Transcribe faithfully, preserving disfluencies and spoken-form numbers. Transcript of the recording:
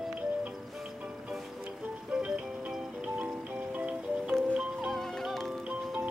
(no speech)